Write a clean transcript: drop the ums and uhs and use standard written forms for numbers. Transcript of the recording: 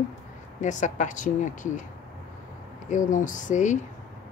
Nessa partinha aqui, eu não sei.